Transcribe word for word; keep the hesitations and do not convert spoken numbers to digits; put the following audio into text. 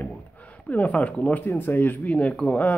Mult. Până faci cunoștință, ești bine cu, a,